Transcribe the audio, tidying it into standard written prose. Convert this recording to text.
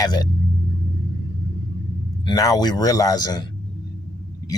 It. Now we realizing.